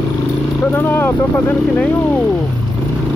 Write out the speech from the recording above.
Tô fazendo que nem o...